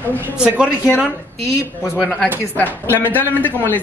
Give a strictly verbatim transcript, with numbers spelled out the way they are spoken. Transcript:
Se corrigieron y pues bueno, aquí está. Lamentablemente, como les